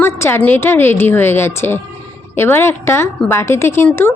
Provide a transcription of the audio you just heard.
আমার চাটনিটা রেডি হয়ে গেছে। এবার একটা বাটিতে কিন্তু।